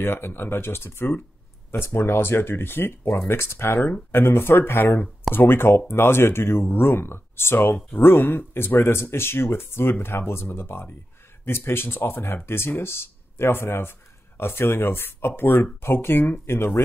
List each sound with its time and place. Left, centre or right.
0.0 s speech: left